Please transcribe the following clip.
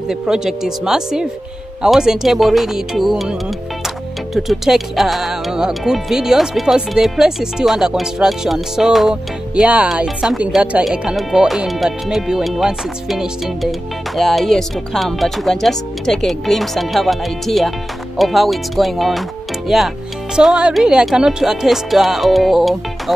The project is massive. I wasn't able really to take good videos because the place is still under construction. So yeah, it's something that I cannot go in, but maybe once it's finished in the years to come. But you can just take a glimpse and have an idea of how it's going on. Yeah, so I cannot attest or